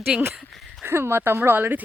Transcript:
మా తమ్ముడు ఆల్రెడీ.